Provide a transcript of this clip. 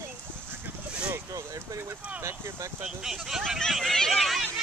Girls, girls, everybody away back here, back by the. Go, go, go, go, go.